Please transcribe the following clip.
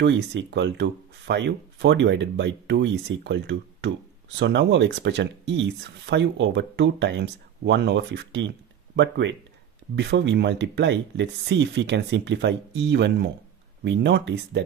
2 is equal to 5, 4 divided by 2 is equal to 2. So now our expression is 5 over 2 times 1 over 15. But wait, before we multiply, let's see if we can simplify even more. We notice that